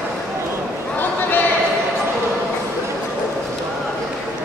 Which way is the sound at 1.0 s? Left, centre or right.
Left.